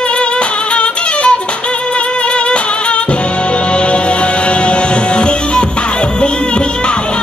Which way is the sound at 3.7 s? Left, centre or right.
Left.